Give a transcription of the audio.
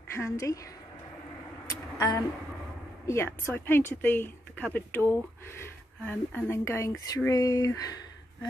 Handy. Yeah, so I painted the cupboard door, and then going through.